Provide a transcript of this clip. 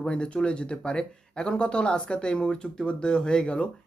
কুরবানিতে চলে যেতে পারে। এখন কথা হলো, আজকে তো এই মুভির চুক্তিবদ্ধ হয়ে গেল।